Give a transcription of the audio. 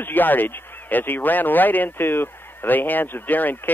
Yardage as he ran right into the hands of Darren K.